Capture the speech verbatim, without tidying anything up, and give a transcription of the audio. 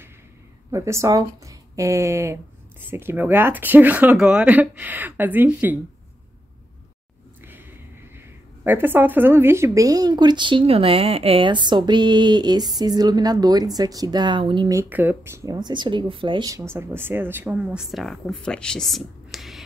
Oi, pessoal. É... Esse aqui é meu gato que chegou agora, mas enfim. Oi, pessoal, tô fazendo um vídeo bem curtinho, né? É sobre esses iluminadores aqui da Uni Makeup. Eu não sei se eu ligo o flash pra mostrar pra vocês, acho que eu vou mostrar com flash, sim.